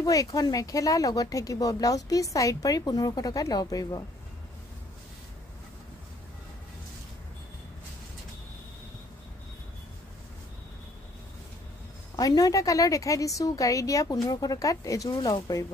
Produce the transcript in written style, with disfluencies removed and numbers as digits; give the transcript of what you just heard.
এইখন মেখেলা, লগত থাকিব blouse piece, side পাৰি 1500 টকাত ল'ব পাৰিব। অন্য এটা কালাৰ দেখাই দিছোঁ, গাড়ী দিয়া 1500 টকাত এযোৰো ল'ব পাৰিব।